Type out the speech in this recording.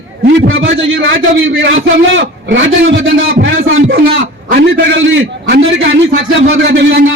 ఈ ప్రపంచ, ఈ రాజ్యం, ఈ రాష్ట్రంలో రాజ్యాంగబద్ధంగా, ప్రజాస్వామికంగా అన్ని తెగల్ని అందరికీ అన్ని సక్సెస్ విధంగా.